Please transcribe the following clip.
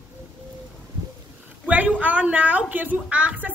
Where you are now gives you access.